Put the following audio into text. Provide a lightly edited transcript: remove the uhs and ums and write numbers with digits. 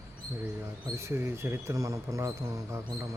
మరి ఆ పరిస్థితి చరిత్రను మనం పునరావృతం కాకుండా.